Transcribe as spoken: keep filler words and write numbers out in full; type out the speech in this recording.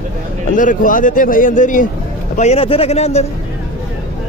अंदर रखवा देते हैं भाई, अंदर ही है भाई ना, रखना है अंदर।